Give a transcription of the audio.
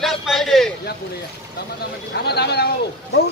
पाहिजे.